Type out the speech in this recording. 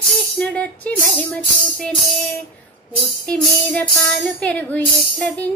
కృష్ణుడొచ్చి మహిమ చూపెనే. ఉట్టి మీద పాలు పెరుగు ఎట్ల.